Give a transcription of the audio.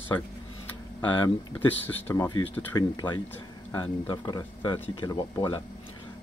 So with this system I've used a twin plate and I've got a 30 kilowatt boiler.